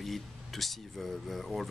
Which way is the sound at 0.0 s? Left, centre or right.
Centre.